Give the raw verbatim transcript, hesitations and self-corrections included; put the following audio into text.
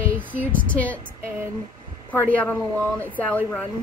A huge tent and party out on the lawn at Zally Run.